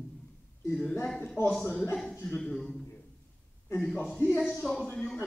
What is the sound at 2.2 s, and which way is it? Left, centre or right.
Speech, centre.